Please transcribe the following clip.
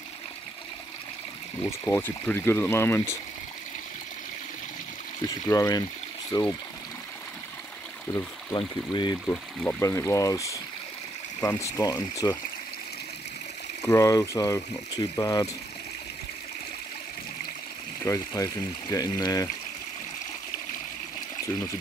Water quality pretty good at the moment. Fish are growing, still a bit of blanket weed, but a lot better than it was. Plants starting to grow, so not too bad. Grazer paving getting there. Two nutty.